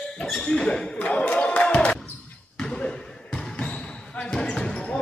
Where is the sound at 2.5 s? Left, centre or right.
Centre.